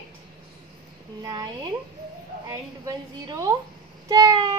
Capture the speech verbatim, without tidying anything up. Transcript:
Nine and one zero ten.